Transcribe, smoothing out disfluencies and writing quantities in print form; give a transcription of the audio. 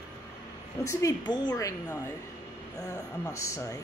Looks a bit boring though, I must say.